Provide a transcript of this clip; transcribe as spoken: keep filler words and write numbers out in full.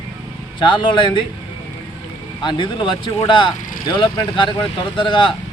చాలా రోజులైంది. ఆ నిధులు వచ్చి కూడా డెవలప్మెంట్ కార్యక్రమం త్వర త్వరగా.